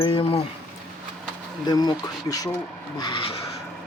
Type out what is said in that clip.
Димок пішов. Бжж.